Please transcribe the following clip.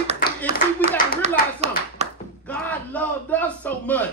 And see, we got to realize something. God loved us so much.